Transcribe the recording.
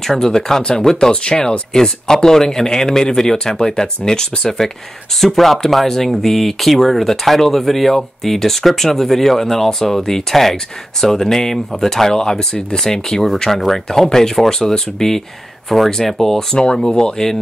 Terms of the content with those channels is uploading an animated video template that's niche specific, super optimizing the keyword or the title of the video, the description of the video, and then also the tags. So the name of the title, obviously the same keyword we're trying to rank the homepage for. So this would be, for example, snow removal in